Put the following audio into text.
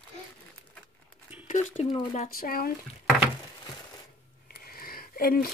Just ignore that sound. And